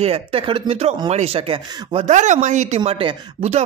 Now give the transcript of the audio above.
છે તે ખેડૂત મિત્રો મળી શકે. વધારે માહિતી માટે બુધા.